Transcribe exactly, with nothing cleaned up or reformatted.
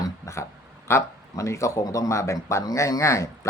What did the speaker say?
นะครับ ครับวันนี้ก็คงต้องมาแบ่งปันง่ายๆ